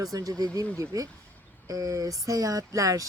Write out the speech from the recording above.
Biraz önce dediğim gibi seyahatler.